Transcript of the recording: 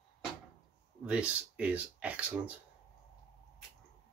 This is excellent.